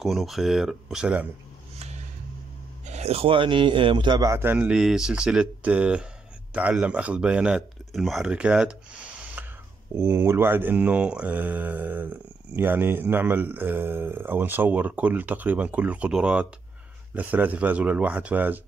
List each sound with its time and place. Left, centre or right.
0.0 s speech: centre
3.3 s a man's voice: right
4.4 s mantra: right
4.6 s speech: centre
7.9 s speech: centre
8.3 s speech: centre
9.4 s a sound: right
9.9 s mantra: right
16.1 s speech: centre
17.1 s mantra: right